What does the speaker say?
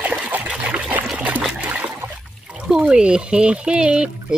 Hui hehe.